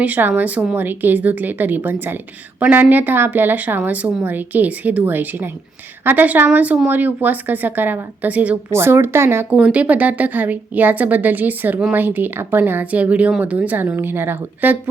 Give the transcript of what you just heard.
श्रावण सोमवारी केस धुतले तरी पण चालेल, पण अन्यथा आपल्याला श्रावण सोमवारी केस हे धुवायचे नाही. आता श्रावण सोमवारी उपवास कसा करावा, तसेच उपवास सोडताना कोणते पदार्थ खावे याच्याबद्दलची सर्व माहिती आपण आज या व्हिडिओमधून जाणून घेणार आहोत.